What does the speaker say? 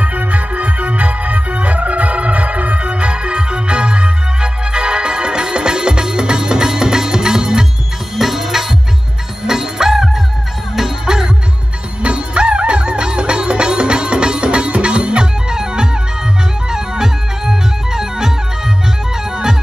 (no speech)